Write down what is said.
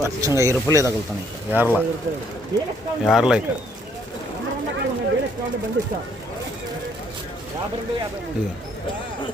అచ్చంగా ఎరుపులే తగులుతున్నాయి. యార్ల యార్ల ఇక్కడ. ఇదిగో.